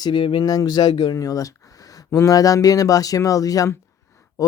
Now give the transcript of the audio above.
Birbirinden güzel görünüyorlar. Bunlardan birini bahçeme alacağım.